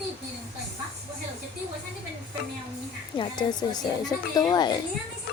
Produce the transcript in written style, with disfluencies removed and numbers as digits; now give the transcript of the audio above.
อีกทีนึงเคยเห็นปะ Hello Kitty เวอร์ชันที่เป็นแมวมีหาง อยากเจอสวยๆสักตัว แต่เนี้ยไม่ใช่